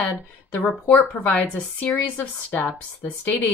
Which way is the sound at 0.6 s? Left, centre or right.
Left.